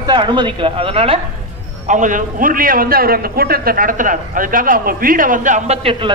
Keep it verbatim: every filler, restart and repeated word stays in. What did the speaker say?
அனுமதிக்கல. அதனால அவங்க ஊர்லயே வந்து அவர் அந்த கூட்டத்தை நடத்தினார். அதுக்காக அவங்க வீடை வந்து ஐம்பத்தி எட்டு.